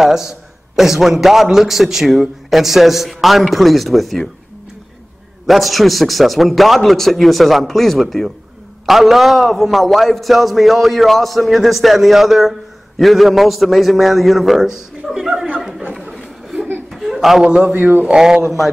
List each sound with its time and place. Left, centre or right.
0.0 s a man's voice: centre
5.5 s a man's voice: centre
16.9 s a sound: centre
17.5 s speech: centre
17.7 s speech: right
18.1 s speech: centre